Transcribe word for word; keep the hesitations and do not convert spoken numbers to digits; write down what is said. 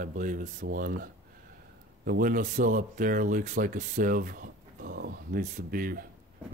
I believe it's the one. The windowsill up there leaks like a sieve. Uh, needs to be.